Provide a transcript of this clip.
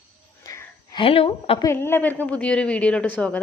Hello, അപ്പോൾ എല്ലാവർക്കും പുതിയൊരു വീഡിയോയിലോട്ട് സ്വാഗതം.